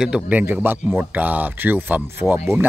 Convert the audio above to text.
Tiếp tục lên cho các bác một siêu phẩm Ford.